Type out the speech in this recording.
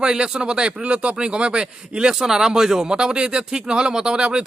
Election হ'ব, এপ্ৰিলতো আপুনি গমেই পায় ইলেকশ্যন আৰম্ভ হৈ যাব। মোটামুটি এতিয়া ঠিক নহ'লে মোটামুটি আপুনি।